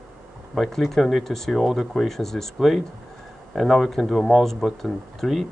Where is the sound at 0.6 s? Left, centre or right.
Centre.